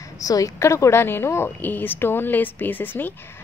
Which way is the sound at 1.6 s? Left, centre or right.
Left.